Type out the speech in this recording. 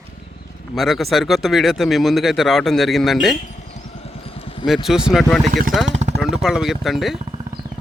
మరొక సరికొత్త వీడియోతో మీ ముందుకైతే రావడం జరిగిందండి. మీరు చూస్తున్నటువంటి గిత్త రెండు పళ్ళ గిత్త అండి.